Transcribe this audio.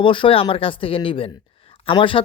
অবশ্যই আমার কাছ থেকে নেবেন। আমার সাথে।